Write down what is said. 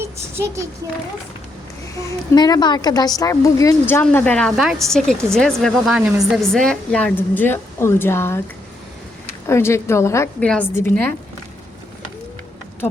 Çiçek ekiyoruz. Merhaba arkadaşlar. Bugün Can'la beraber çiçek ekeceğiz ve babaannemiz de bize yardımcı olacak. Öncelikli olarak biraz dibine.